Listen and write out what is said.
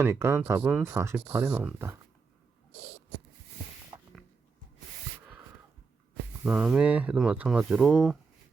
그러니까 답은 48에 나온다. 그 다음에 해도 마찬가지로.